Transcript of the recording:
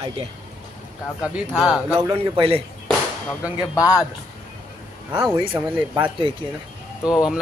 ITI. कभी था? Lockdown के पहले। लॉकडाउन के बाद। हाँ, वही समझ ले, बात तो एक ही है ना। तो हम।